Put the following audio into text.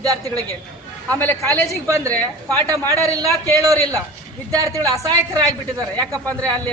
ವಿದ್ಯಾರ್ಥಿಗಳಿಗೆ. ಆಮೇಲೆ ಕಾಲೇಜಿಗೆ ಬಂದ್ರೆ ಪಾಠ ಮಾಡೋರಿಲ್ಲ, ಕೇಳೋರಿಲ್ಲ. ವಿದ್ಯಾರ್ಥಿಗಳು ಅಸಹಾಯಕರಾಗ್ಬಿಟ್ಟಿದ್ದಾರೆ. ಯಾಕಪ್ಪ ಅಂದ್ರೆ ಅಲ್ಲಿ.